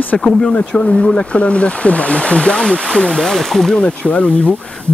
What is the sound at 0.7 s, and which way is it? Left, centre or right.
Speech, left.